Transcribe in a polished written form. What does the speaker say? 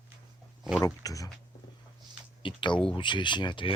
얼어붙어서 이따 오후 3시나 돼야.